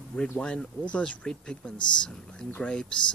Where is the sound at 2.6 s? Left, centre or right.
Centre.